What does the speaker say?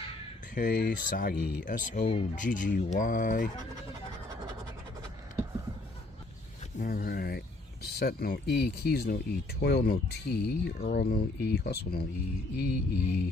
Okay, Soggy, S-O-G-G-Y. All right. Set no E, keys no E, toil no T, Earl no E, hustle no E, E, E.